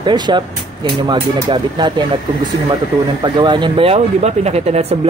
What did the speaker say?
Repair shop. Yan yung mga ginagamit natin. At kung gusto niyo matutunan paggawa niyan, bayaw, di ba pinakita natin sa vlog.